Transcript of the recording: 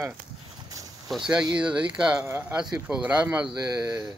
José allí dedica, hace programas de.